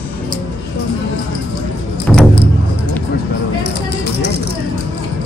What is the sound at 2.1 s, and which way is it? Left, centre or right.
Music, centre.